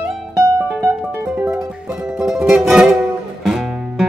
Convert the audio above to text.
(no speech)